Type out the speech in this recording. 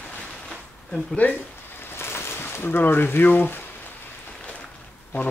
And today we're gonna review one